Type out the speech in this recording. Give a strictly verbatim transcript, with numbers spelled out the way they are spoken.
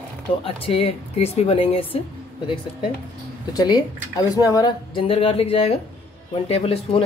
तो अच्छे क्रिस्पी बनेंगे इससे, तो देख सकते हैं। तो चलिए अब इसमें हमारा जिंजर गार्लिक जाएगा, one table spoon.